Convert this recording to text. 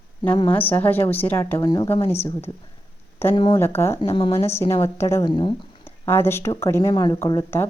ನಮ್ಮ ಸಹಜ ಉಸಿರಾಟವನ್ನು ಗಮನಿಸುವುದು. ತನ್ಮೂಲಕ ನಮ್ಮ ಮನಸ್ಸಿನ ಒತ್ತಡವನ್ನು ಆದಷ್ಟು ಕಡಿಮೆ ಮಾಡಿಕೊಳ್ಳುತ್ತಾ.